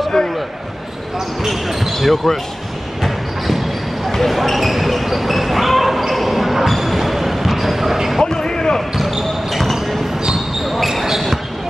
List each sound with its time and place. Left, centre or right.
1.4 s speech: centre
3.0 s basketball bounce: centre
8.2 s a sound: left
9.6 s basketball bounce: centre